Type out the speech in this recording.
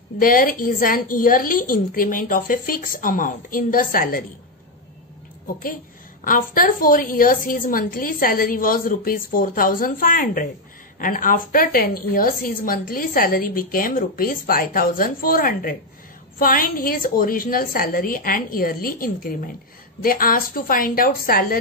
There is an yearly increment of a fixed amount in the salary. Okay. After 4 years, his monthly salary was rupees 4,500 and after 10 years, his monthly salary became rupees 5,400. Find his original salary and yearly increment. They asked to find out salary.